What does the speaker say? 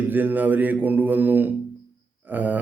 നിന്ന് അവരെ കൊണ്ടുവന്നു.